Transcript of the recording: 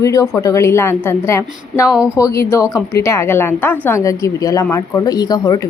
Video ಫೋಟೋಗಳಿಲ್ಲ ಅಂತಂದರೆ ನಾವು ಹೋಗಿದ್ದು ಕಂಪ್ಲೀಟೇ ಆಗಲ್ಲ ಅಂತ. ಸೊ ಹಂಗಾಗಿ ವಿಡಿಯೋ ಎಲ್ಲ ಮಾಡಿಕೊಂಡು ಈಗ ಹೊರಟ್ವಿ.